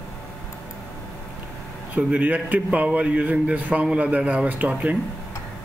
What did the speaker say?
So the reactive power using this formula that I was talking.